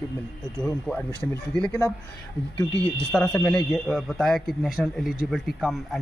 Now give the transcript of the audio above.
जो है उनको एडमिशन मिलती थी। लेकिन अब क्योंकि जिस तरह से मैंने ये बताया कि National Eligibility cum